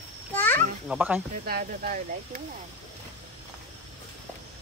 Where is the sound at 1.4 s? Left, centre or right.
Right.